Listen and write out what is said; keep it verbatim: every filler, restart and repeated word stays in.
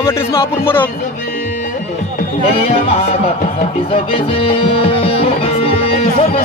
Avertissement pour Morok.